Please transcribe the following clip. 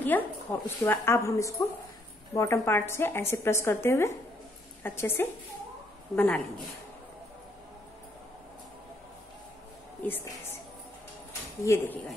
किया और उसके बाद अब हम इसको बॉटम पार्ट से ऐसे प्रेस करते हुए अच्छे से बना लेंगे इस तरह से। ये देखिएगा।